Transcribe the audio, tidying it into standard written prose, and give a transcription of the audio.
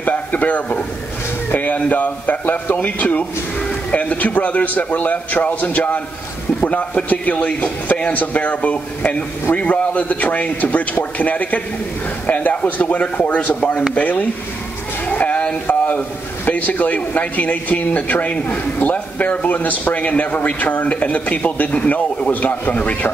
Back to Baraboo. And that left only two. And the two brothers that were left, Charles and John, were not particularly fans of Baraboo and rerouted the train to Bridgeport, Connecticut. And that was the winter quarters of Barnum and Bailey. And basically, 1918, the train left Baraboo in the spring and never returned, and the people didn't know it was not going to return.